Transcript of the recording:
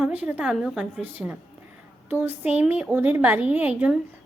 হবে সেটাতে আমিও কনফিউজ ছিলাম। তো সেমই ওদের বাড়ির একজন।